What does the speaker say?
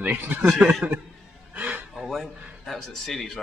Yeah. Oh, wait, that was at Cities, right?